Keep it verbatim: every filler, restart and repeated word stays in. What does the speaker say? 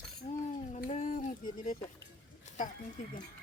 อืมมันลืมเห็นนี่ได้จ้ะ กะมันสิกัน